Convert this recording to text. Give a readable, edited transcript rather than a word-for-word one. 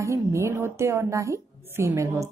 ही mail होते और ना ही फीमेल होते।